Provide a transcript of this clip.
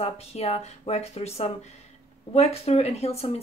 Up here, work through and heal some